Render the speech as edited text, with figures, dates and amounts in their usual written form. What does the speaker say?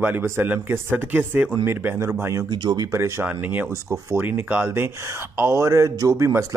वसल्लम के सदक़े से उन मेरी बहनों और भाइयों की जो भी परेशानी है उसको फौरी निकाल दें और जो भी मसला।